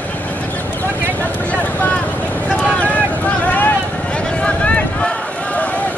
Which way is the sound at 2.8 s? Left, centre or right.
Left.